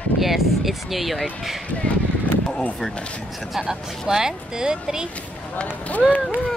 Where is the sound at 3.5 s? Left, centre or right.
Centre.